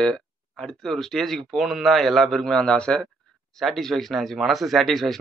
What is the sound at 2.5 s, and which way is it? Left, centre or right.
Speech, centre.